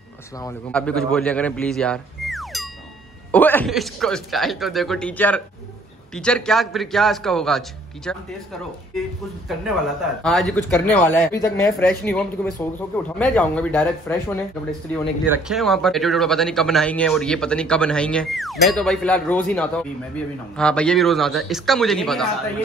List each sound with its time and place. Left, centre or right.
0.4 s speech: centre
10.2 s speech: centre
15.2 s speech: centre